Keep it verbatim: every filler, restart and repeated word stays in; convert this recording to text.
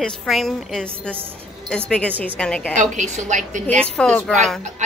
His frame is this as big as he's gonna get. Okay, so like the neck, He's full grown. I,